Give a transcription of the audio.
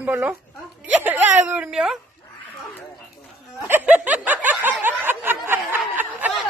Voló. Ya durmió.